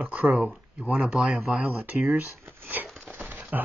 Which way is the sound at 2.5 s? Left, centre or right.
Right.